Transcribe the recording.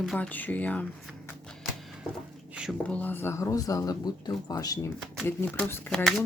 Бачу я, щоб була загроза, але будьте уважні. Дніпровський район.